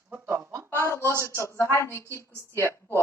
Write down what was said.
Готово. Пару ложечок загальної кількості.